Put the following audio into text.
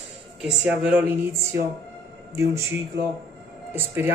Che sia però l'inizio di un ciclo e speriamo.